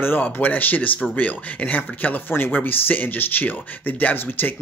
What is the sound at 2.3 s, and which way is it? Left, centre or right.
Speech, left.